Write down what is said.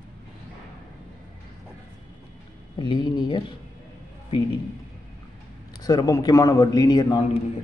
Linear PDE. So ரொம்ப முக்கியமான word linear, நான் லீனியர்.